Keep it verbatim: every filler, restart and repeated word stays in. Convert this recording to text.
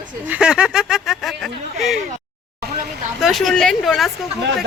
তো শুনলেন ডোনাস কুকবুক।